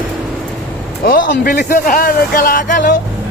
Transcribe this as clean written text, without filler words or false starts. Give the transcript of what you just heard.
Oh, ang bilis na kalakal, oh.